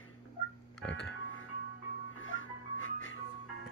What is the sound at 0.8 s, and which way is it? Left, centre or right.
Music, left.